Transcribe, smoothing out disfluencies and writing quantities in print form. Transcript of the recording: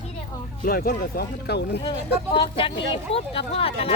100 คนก็ 2,900 นึง ออกจากนี่ปุ๊บกับพ่อตลาด